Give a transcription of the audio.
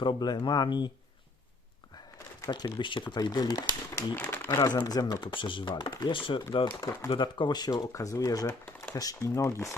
problemami, tak jakbyście tutaj byli i razem ze mną to przeżywali. Jeszcze dodatkowo się okazuje, że też i nogi są.